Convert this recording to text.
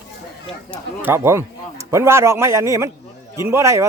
ครับผมเพิ่นว่าดอกไม้อันนี้มันกินบ่ได้ว่า